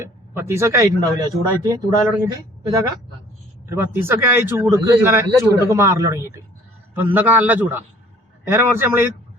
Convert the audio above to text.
10 ദിവസമൊക്കെ ആയിട്ടുണ്ടാവില്ലേ ചൂടായിട്ട്, ചൂടായി തുടങ്ങിയിട്ട് ഇതൊക്കെ ഒരു 10 ദിവസമൊക്കെ ആയി ചൂടുക്ക് ഇങ്ങനെ ചൂടുക്ക് മാറൽ തുടങ്ങിയിട്ട്. ഇപ്പൊ ഇന്നൊക്കെ നല്ല ചൂടാ. നേരെ മറിച്ച് നമ്മൾ ഈ